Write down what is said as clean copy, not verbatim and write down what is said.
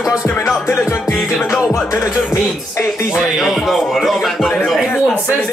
Screaming out diligent, do you even know what diligent means? No, a lot of man don't know. Everyone says.